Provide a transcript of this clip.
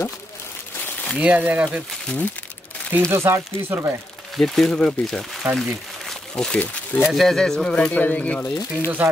ये आ जाएगा फिर 360 30 रुपए। ये 30 रुपये का पीस है। हाँ जी। ओके, तो ये 30 रुपये का ऐसे ऐसे इसमें वैरायटी आ फुल साइज मिलने जाएगी। वाला है ये। 360।